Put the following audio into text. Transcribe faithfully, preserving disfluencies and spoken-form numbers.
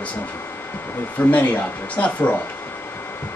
Assumption. For many objects, not for all.